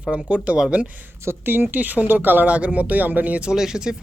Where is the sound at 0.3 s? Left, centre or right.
Centre.